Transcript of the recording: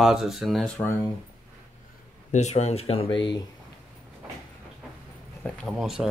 Closets in this room. This room's going to be, I'm going to say